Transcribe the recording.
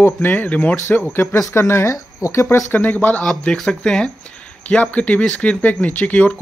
अपने रिमोट से okay press करना है। ओके प्रेस करने के बाद आप देख सकते हैं कि आपके टीवी स्क्रीन पे एक नीचे की ओर।